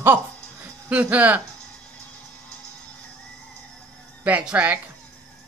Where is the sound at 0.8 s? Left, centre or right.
Right.